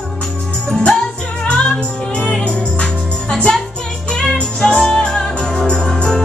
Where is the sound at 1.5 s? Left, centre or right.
Centre.